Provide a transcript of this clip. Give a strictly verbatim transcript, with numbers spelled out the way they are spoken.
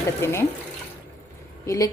ಹಾಕತ್ತೀನಿ. ಇಲ್ಲಿ.